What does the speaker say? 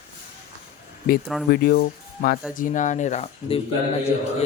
બે ત્રણ વિડીયો માતાજીના અને રામદેવ પીરના જે.